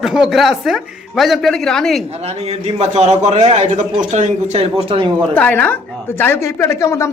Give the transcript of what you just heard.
বগরা আছে। ভাইজান, পেয়ারটা কি রানিং? রানিং, ডিম বা চড়া করে, এটা তো পোস্টারিং করছে, পোস্টারিং করে। তাই না? তো যাই হোক, এই পেয়ারটা কেমন দাম?